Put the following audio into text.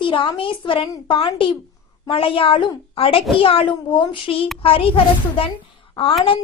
Rameswaran Pandi மலையாளும் அடக்கியாளும் Om Sri Hariharasudhan. Ananda.